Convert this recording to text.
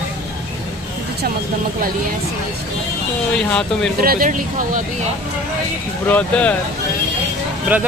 तो चमक दमक वाली है ऐसे नहीं। तो यहाँ तो मेरे को ब्रदर लिखा हुआ भी है। ब्रदर।